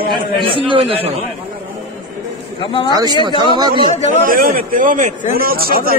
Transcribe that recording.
Yesin de ondan sonra. Tamam abi. Karıştırma tamam abi. Devam et, devam et. 16 şart.